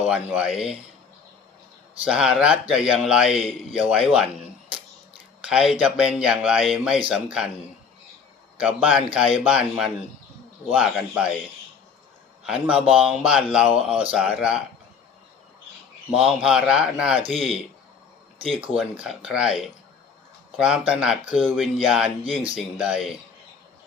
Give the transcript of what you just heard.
หวั่นไหว สหรัฐจะอย่างไรอย่าไหวหวั่น ใครจะเป็นอย่างไรไม่สำคัญ กับบ้านใครบ้านมันว่ากันไป หันมามองบ้านเราเอาสาระ มองภาระหน้าที่ที่ควรใคร่ ความตระหนักคือวิญญาณยิ่งสิ่งใด